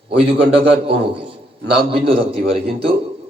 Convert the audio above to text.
ওই দোকানটা কার? অমুকের। নাম ভিন্ন থাকতে পারে, কিন্তু।